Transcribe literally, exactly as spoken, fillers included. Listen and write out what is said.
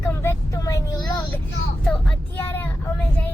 Welcome back to my new vlog. તો અત્યારે અમે જઈ